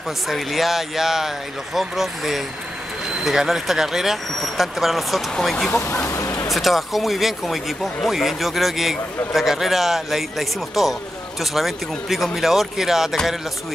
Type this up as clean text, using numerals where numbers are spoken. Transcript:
Responsabilidad ya en los hombros de ganar esta carrera, importante para nosotros como equipo. Se trabajó muy bien como equipo, muy bien. Yo creo que la carrera la hicimos todos. Yo solamente cumplí con mi labor, que era atacar en la subida.